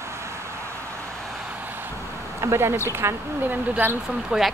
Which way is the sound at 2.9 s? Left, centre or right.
Right.